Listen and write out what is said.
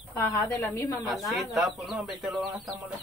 Ajá, de la misma manada. Así está, pues no, hombre, te lo van a estar molestando.